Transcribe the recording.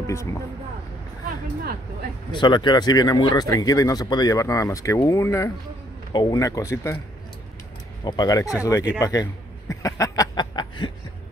Mismo. Solo que ahora sí viene muy restringida y no se puede llevar nada más que una o una cosita o pagar exceso de equipaje.